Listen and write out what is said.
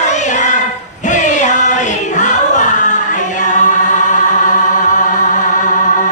呀，嘿呀，好啊呀。